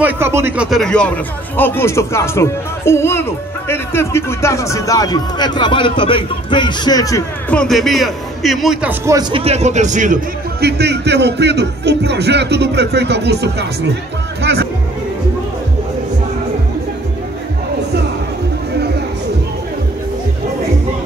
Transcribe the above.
Itabuna e Canteiro de Obras, Augusto Castro. Um ano ele teve que cuidar da cidade. É trabalho também, vem enchente, pandemia e muitas coisas que têm acontecido, que tem interrompido o projeto do prefeito Augusto Castro. Mas...